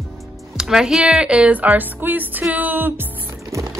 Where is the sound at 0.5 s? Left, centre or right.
Centre; by 3.0 s right.